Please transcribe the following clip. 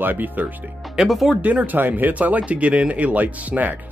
I be thirsty. And before dinner time hits, I like to get in a light snack.